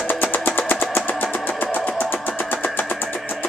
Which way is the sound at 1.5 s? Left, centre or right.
Left.